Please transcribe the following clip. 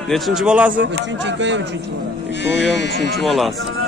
Nechinchi bolasi? Uchinchi, ikkovi ham uchinchi bolasi. Ikkovi ham uchinchi bolasi.